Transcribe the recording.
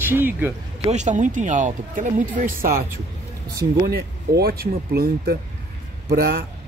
Antiga, que hoje está muito em alta, porque ela é muito versátil. O Singônio é ótima planta para